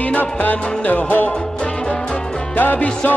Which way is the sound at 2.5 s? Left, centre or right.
Left.